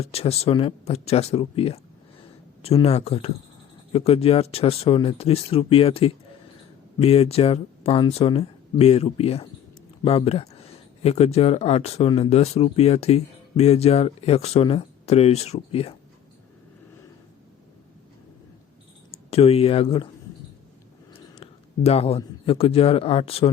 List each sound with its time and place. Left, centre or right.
0.0 s speech: left
19.3 s speech: left
21.1 s a man's voice: left